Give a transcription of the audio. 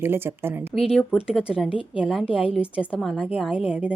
వీడియోలో చెప్తానండి. వీడియో పూర్తిగా చూడండి. ఎలాంటి ఆయిల్ యూస్ చేస్తామో అలాగే ఆయిల్ ఏ విధంగా.